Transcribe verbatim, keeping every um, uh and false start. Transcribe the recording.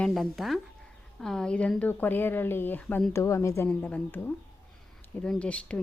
ಅಂತ. ಇದೊಂದು ಕೊರಿಯರಲ್ಲಿ ಬಂತು, ಅಮೆಝಾನಿಂದ ಬಂತು. ಇದೊಂದು ಜಸ್ಟ್.